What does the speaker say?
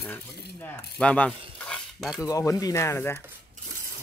Đấy. Vâng vâng. Bác cứ gõ Huấn Vina là ra.